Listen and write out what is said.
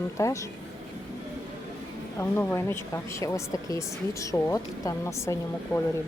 Теж. А в новиночках ще ось такий світшот, там на синьому кольорі.